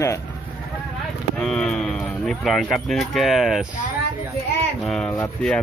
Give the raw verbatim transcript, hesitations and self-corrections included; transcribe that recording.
Hmm, ini berangkat nih guys. Nah, latihan.